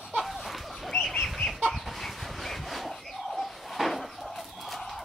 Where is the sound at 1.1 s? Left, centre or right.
Left.